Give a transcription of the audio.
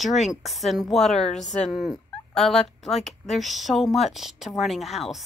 Drinks and waters and like there's so much to running a house.